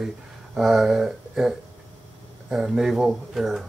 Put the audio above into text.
Naval Air.